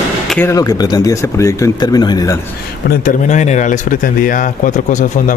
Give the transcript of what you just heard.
¿Qué era lo que pretendía ese proyecto en términos generales? Bueno, en términos generales pretendía cuatro cosas fundamentales.